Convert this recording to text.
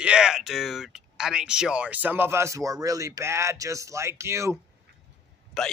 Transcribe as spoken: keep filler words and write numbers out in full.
Yeah, dude. I mean, sure, some of us were really bad, just like you. But